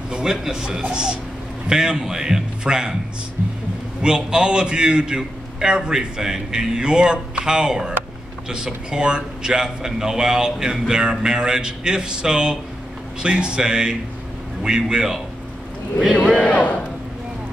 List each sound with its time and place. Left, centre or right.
0.1 s a man's voice: centre
4.0 s a man's voice: centre
16.4 s a man's voice: left